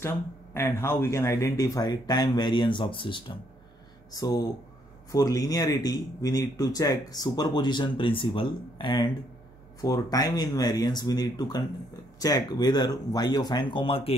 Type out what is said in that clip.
And how we can identify time variance of system. So for linearity we need to check superposition principle, and for time invariance we need to check whether y of n comma k.